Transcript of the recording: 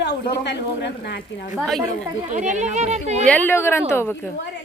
ಎಲ್ಲಿ ಹೋಗ್ರಂತ ಹೋಗ್ಬೇಕು?